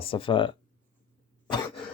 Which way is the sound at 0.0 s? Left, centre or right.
Left.